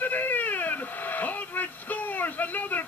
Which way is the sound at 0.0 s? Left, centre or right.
Left.